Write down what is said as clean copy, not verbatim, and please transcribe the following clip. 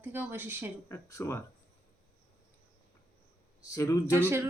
থেকেও বেশি শেরু। 100 বার শেরুর জন্য। শেরুর।